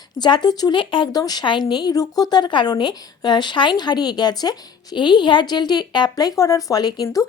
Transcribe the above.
যাতে চুলে একদম শাইন নেই, রুক্ষতার কারণে শাইন হারিয়ে গেছে, এই হেয়ার জেলটি অ্যাপ্লাই করার ফলে কিন্তু।